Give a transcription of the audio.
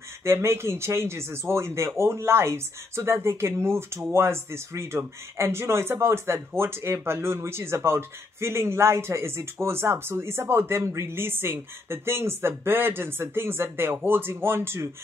They're making changes as well in their own lives so that they can move towards this freedom. And, you know, it's about that hot air balloon, which is about feeling lighter as it goes up. So it's about them releasing the things, the burdens, the things that they're holding on to.